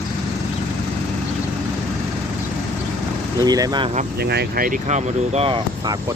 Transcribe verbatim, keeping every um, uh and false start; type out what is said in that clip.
ไม่มีอะไรมากครับ ยังไงใครที่เข้ามาดูก็ฝากกด